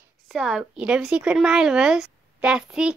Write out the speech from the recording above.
So, you know the secret admirers? Their secret.